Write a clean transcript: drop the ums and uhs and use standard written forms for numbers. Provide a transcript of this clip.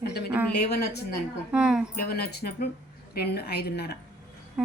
అర్థమైంది? 11 వచ్చింది అనుకో, 11 వచ్చినప్పుడు 2 5:30.